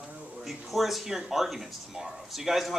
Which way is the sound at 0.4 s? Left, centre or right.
Centre.